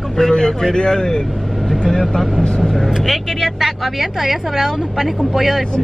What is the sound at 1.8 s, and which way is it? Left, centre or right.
Speech, centre.